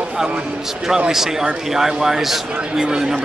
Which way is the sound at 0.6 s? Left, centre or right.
Centre.